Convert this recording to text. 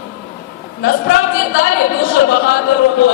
Насправді далі дуже багато роботи.